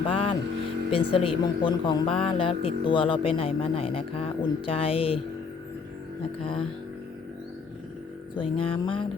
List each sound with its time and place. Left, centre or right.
0.1 s music: left
0.9 s speech: left
8.4 s speech: left